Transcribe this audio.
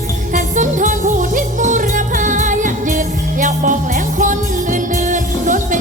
ท่านสุนทรภู่ทิศบูรพาอยากยืนอยากบอกแหลงคนอื่นๆล้วนเป็น